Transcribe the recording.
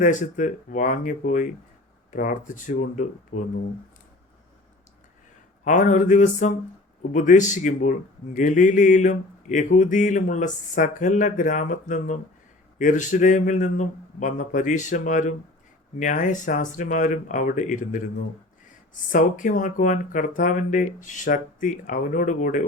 ദേശത്ത് വാങ്ങിപ്പോയി പ്രാർത്ഥിച്ചുകൊണ്ട് പോന്നു. അവൻ ഒരു ദിവസം ഉപദേശിക്കുമ്പോൾ ഗലീലയിലും യഹൂദിയയിലുമുള്ള സകല ഗ്രാമത്തിൽ നിന്നും യെരൂശലേമിൽ നിന്നും വന്ന പരീശന്മാരും ന്യായശാസ്ത്രിമാരും അവിടെ ഇരുന്നിരുന്നു. സൗഖ്യമാക്കുവാൻ കർത്താവിന്റെ ശക്തി അവനോടുകൂടെ.